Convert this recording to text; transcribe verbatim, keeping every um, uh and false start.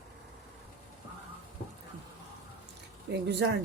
Ve güzel.